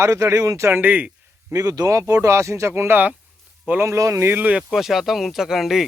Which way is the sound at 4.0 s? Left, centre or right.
Right.